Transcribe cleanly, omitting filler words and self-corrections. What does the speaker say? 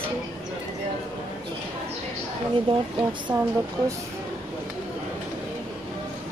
24.99.